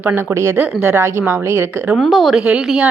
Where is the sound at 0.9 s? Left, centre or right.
Right.